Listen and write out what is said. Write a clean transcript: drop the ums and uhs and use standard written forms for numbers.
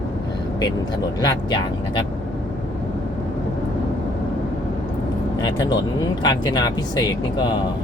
เป็นถนนลาดยางนะครับ ถนนกาญจนาภิเษกนี่ก็